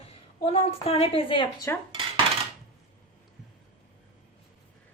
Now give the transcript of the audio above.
16 tane beze yapacağım.